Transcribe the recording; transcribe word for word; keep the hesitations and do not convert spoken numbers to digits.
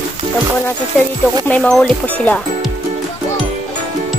Yan po natin sila dito kung may mahuli po sila.